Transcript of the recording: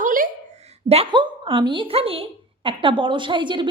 তাহলে দেখো, আমি এখানে একটা বড় সাইজের।